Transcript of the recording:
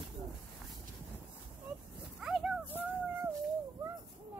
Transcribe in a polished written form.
I don't know where we went.